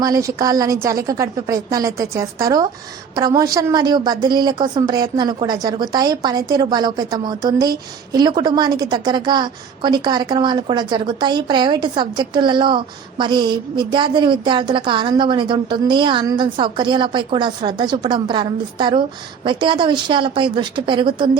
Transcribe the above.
సినిమాలు, షికార్లని జాలీగా గడిపే ప్రయత్నాలు అయితే చేస్తారు. ప్రమోషన్ మరియు బదిలీల కోసం ప్రయత్నాలు కూడా జరుగుతాయి. పనితీరు బలోపేతం అవుతుంది. ఇల్లు కుటుంబానికి దగ్గరగా కొన్ని కార్యక్రమాలు కూడా జరుగుతాయి. ప్రైవేటు సబ్జెక్టులలో మరి విద్యార్థులకు ఆనందం అనేది ఉంటుంది. ఆనందం సౌకర్యాలపై కూడా శ్రద్ధ చూపడం ప్రారంభిస్తారు. వ్యక్తిగత విషయాలపై దృష్టి పెరుగుతుంది.